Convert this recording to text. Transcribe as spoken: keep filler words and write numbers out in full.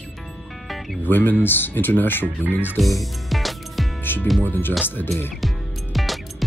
Women's International Women's Day should be more than just a day.